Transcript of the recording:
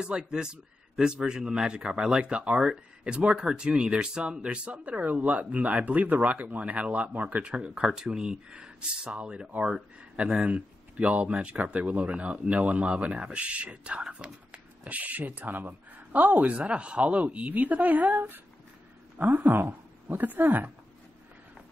Like this version of the Magikarp. I like the art. It's more cartoony. There's some that are a lot. I believe the Rocket one had a lot more cartoony, solid art, and then the old Magikarp they will know and love and have a shit ton of them. A shit ton of them. Oh, is that a holo Eevee that I have? Oh, look at that.